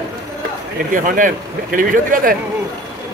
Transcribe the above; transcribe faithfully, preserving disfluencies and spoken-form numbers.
কি হনে টেলিভিশন দিবা?